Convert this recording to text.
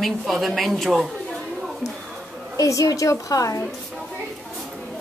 For the main draw. Is your job hard?